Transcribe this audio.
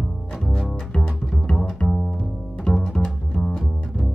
(no speech)